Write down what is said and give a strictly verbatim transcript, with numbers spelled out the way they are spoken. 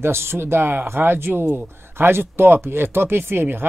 Da, da rádio, Rádio Top, é Top F M,